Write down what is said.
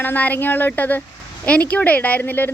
നാരങ്ങ വെള്ളം ഇട്ടത്? എനിക്കൂടെ ഇടായിരുന്നില്ല ഒരു.